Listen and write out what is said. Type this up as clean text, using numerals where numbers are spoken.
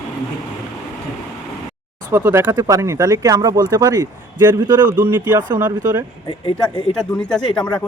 ভিত্তিহীন। কাগজপত্র দেখাতে পারিনি, তাহলে কি আমরা বলতে পারি যে এর ভিতরেও দুর্নীতি আছে ওনার ভিতরে? এটা দুর্নীতি আছে, এটা আমরা এখন।